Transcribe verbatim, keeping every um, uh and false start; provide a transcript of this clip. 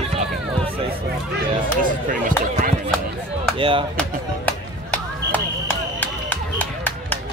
Okay. I would say so. Yeah. This is pretty much their prime right now. Yeah.